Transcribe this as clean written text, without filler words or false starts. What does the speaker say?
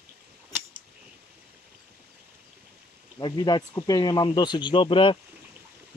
Jak widać, skupienie mam dosyć dobre.